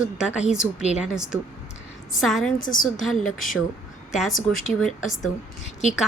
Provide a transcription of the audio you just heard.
सुद्धा काही झोपलेला नसतो. सारंगचं सुद्धा लक्ष त्याच गोष्टीवर असतं की.